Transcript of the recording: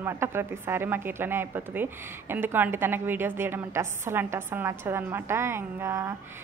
అనమాట. ప్రతిసారి మాకు ఇట్లనే అయిపోతుంది. ఎందుకంటే తనకి వీడియోస్ తీయడం అంటే అస్సలు అంటే అస్సలు నచ్చదనమాట. ఇంకా.